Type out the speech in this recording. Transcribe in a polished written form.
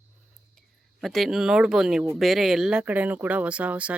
ಮತ್ತು ನೋಡ್ಬೋದು ನೀವು, ಬೇರೆ ಎಲ್ಲ ಕಡೆಯೂ ಕೂಡ ಹೊಸ ಹೊಸ.